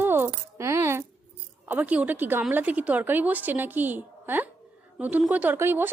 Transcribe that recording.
হ্যাঁ, আবার কি ওটা কি গামলাতে কি তরকারি বসছে নাকি? হ্যাঁ, নতুন করে তরকারি বসা।